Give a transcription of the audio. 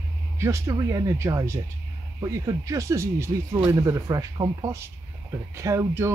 just to re-energise it. But you could just as easily throw in a bit of fresh compost, a bit of cow dung.